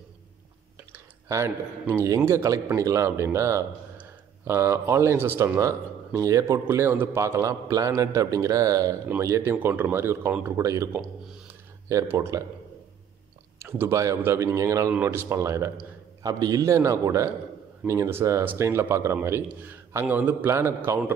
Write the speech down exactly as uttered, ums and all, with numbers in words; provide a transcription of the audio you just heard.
And நீங்கள் எங்கே collect பண்ணிக்கலாம் அப்படின்னா ஆன்லைன் சிஸ்டம் தான். நீங்கள் ஏர்போர்ட்குள்ளேயே வந்து பார்க்கலாம். பிளானட் அப்படிங்கிற நம்ம ஏடிஎம் கவுண்டர் மாதிரி ஒரு கவுண்டர் கூட இருக்கும் ஏர்போர்ட்டில். துபாய், அபுதாபி நீங்கள் எங்கேனாலும் நோட்டீஸ் பண்ணலாம் இதை. அப்படி இல்லைன்னா கூட நீங்கள் இந்த ஸ்க்ரீனில் பார்க்குற மாதிரி அங்கே வந்து பிளானட் கவுண்டர்.